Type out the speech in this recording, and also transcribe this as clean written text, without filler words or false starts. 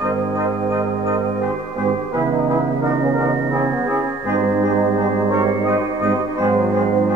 (no speech)